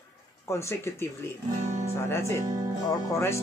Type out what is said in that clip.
consecutively. So that's it. Or